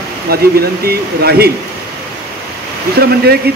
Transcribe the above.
माझी विनंती राहील. दुसरं म्हणजे की